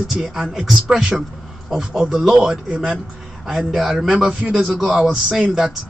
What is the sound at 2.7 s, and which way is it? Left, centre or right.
Speech, right.